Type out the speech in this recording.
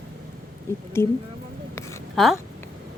Itim. Ha?